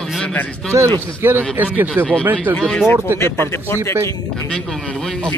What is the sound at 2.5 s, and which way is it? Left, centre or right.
Speech, centre.